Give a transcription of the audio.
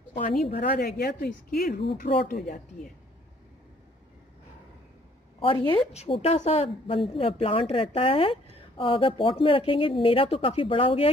पानी भरा रह गया तो इसकी रूट रॉट हो जाती है। और ये छोटा सा प्लांट रहता है, अगर पॉट में रखेंगे, मेरा तो काफ़ी बड़ा हो गया है।